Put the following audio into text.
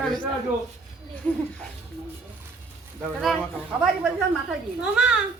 সবাই বলছে মাথায় দিয়ে। মামা।